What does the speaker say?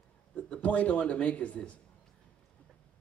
The point I want to make is this.